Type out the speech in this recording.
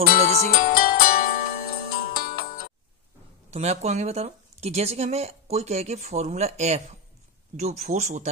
Formula जैसे कि, तो मैं आपको आगे बता रहा हूँ कि जैसे कि हमें कोई कहे कि फॉर्मूला F जो फोर्स होता।